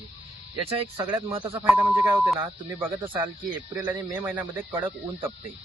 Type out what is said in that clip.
याचा एक सगळ्यात महत्त्वाचा फायदा म्हणजे काय होते ना, तुम्ही बघत असाल की एप्रिल आणि मे महिन्यामध्ये कडक ऊन तपते.